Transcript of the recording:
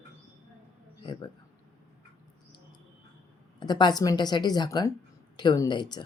हे बघा, आता 5 मिनटासाठी झाकण ठेवून द्यायचं.